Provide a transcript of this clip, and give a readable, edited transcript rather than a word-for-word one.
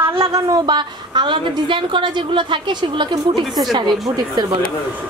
লাগানো বা আলাদা ডিজাইন করা যেগুলো থাকে সেগুলোকে বুটিক্সের শাড়ি, বুটিক্সের বলে।